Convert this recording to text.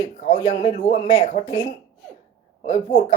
เขายังไม่รู้ว่าแม่เขาทิ้ง พูดกับ